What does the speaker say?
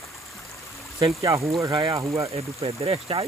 Sendo que a rua já é a rua é do pedestre, aí.